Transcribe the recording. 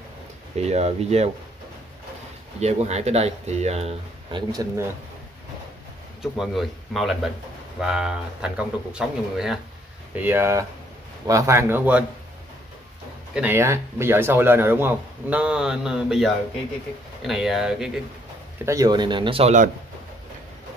Thì video của Hải tới đây thì Hải cũng xin chúc mọi người mau lành bệnh và thành công trong cuộc sống nha mọi người ha. Thì và Phan nữa quên, cái này á bây giờ sôi lên rồi đúng không? Nó bây giờ cái này, cái trái dừa này nè nó sôi lên.